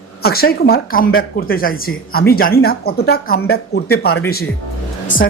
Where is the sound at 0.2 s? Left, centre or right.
Left.